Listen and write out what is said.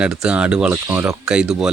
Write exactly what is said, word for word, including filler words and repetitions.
അടുത്ത് ആട് വളർത്തുന്നവരൊക്കെ ഇതുപോലെ.